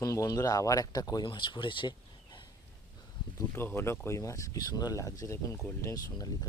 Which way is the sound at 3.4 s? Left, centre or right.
Centre.